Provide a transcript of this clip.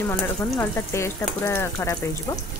ମନେ ରଖନ୍ତୁ, ନହେଲେ ତା ଟେଷ୍ଟଟା ପୁରା ଖରାପ ହେଇଯିବ।